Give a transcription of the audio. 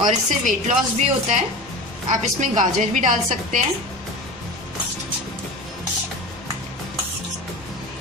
और इससे weight loss भी होता है। आप इसमें गाजर भी डाल सकते हैं।